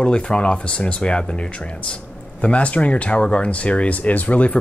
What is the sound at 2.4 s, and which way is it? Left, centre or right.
Speech, left.